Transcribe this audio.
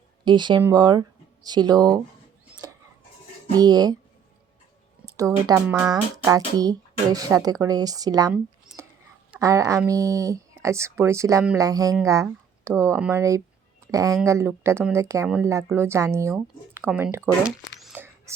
December ছিল বিয়ে। তো এটা মা কাকি এর সাথে করে এসেছিলাম। আর আমি আজ পরেছিলাম লেহেঙ্গা। তো আমার এই লেহেঙ্গার লুকটা তোমাদের কেমন লাগলো জানিও, কমেন্ট করো।